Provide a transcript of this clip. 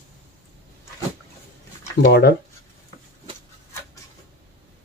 Border.